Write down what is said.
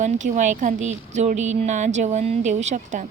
किंवा एखादी जोडींना जेवण देऊ शकता.